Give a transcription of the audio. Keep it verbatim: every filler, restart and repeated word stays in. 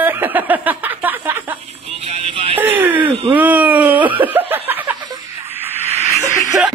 Woo!